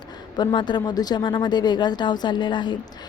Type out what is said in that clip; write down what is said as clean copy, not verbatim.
पण मात्र मधूच्या मनामध्ये वेगळाच डाव चाललेला आहे.